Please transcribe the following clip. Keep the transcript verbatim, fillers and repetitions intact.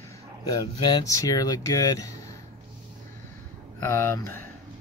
The vents here look good. Um,